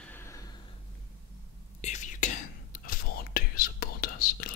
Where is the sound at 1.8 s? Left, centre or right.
Left.